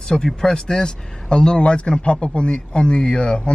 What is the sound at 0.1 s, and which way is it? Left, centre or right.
Speech, centre.